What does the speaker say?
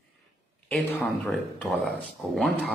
$800 or